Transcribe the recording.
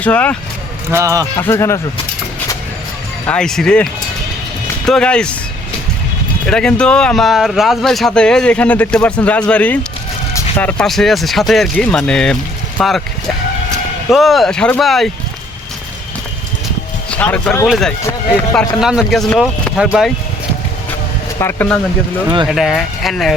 আসো, হ্যাঁ? হ্যাঁ, আসো, এখানে আসো। আইসি রে। তো গাইস, এটা কিন্তু আমার রাজবাড়ির সাথে, এই যে এখানে দেখতে পাচ্ছেন রাজবাড়ি, তার পাশে আছে, সাথে আর কি, মানে পার্ক। ও শাহরুখ ভাই, শাহরুখ ভাই বলে যাই, এই পার্কটার নাম জান কি আছিল? শাহরুখ ভাই, পার্কটার নাম জান কি আছিল? এটা।